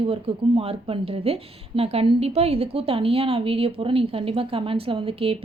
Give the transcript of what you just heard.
ஒர்க்குக்கும் mark பண்ணுறது. நான் கண்டிப்பாக இதுக்கும் தனியாக நான் வீடியோ போடுறேன். நீங்கள் கண்டிப்பாக கமெண்ட்ஸில் வந்து கேட்பீங்க.